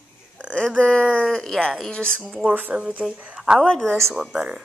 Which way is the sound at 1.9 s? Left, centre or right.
Centre.